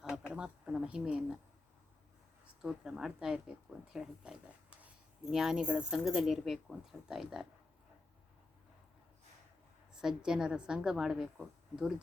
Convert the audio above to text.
ಆ ಪರಮಾತ್ಮನ ಮಹಿಮೆಯನ್ನು ಸ್ತೋತ್ರ ಮಾಡ್ತಾ ಇರಬೇಕು ಅಂತ ಹೇಳ್ತಾ ಇದ್ದಾರೆ. ಜ್ಞಾನಿಗಳ ಸಂಘದಲ್ಲಿರಬೇಕು ಅಂತ ಹೇಳ್ತಾ ಇದ್ದಾರೆ. ಸಜ್ಜನರ ಸಂಘ ಮಾಡಬೇಕು.